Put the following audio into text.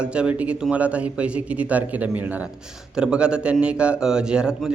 कालच्या बैठकीत तुम्हाला आता हे पैसे किती तारखेला मिळणार आहेत? तर बघा, आता त्यांनी एका जाहिरातमध्ये.